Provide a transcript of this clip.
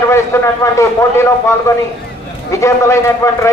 నిర్వహిస్తున్నటువంటి పోటీలో పాల్గొని విజేతలైనటువంటి.